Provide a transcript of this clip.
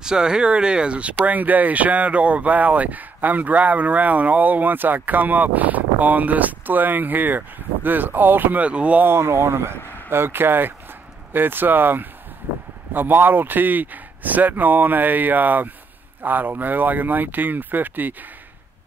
So here it is, a spring day, Shenandoah Valley. I'm driving around and all at once I come up on this thing here, this ultimate lawn ornament. Okay, it's a Model T sitting on a, I don't know, like a 1950